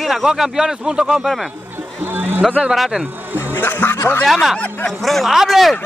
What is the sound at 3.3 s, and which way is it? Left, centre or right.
Music, left.